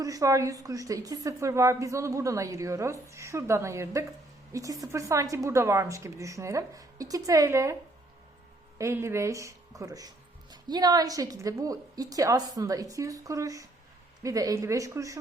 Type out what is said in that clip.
Kuruş var, 100 kuruşta 2 sıfır var. Biz onu buradan ayırıyoruz. Şuradan ayırdık. 2 sıfır sanki burada varmış gibi düşünelim. 2 TL 55 kuruş. Yine aynı şekilde bu 2 aslında 200 kuruş. Bir de 55 kuruşum.